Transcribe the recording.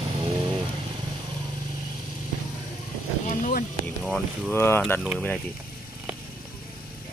Ồ. Ngon luôn. Nhìn ngon chưa? Đặt nồi bên này thì.